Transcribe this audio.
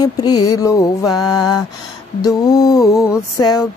Sempre louvar. Do céu.